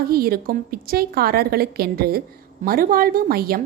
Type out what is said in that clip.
இருக்கும் பிச்சைக்காரர்களுக்கென்று மறுவாழ்வு மையம்.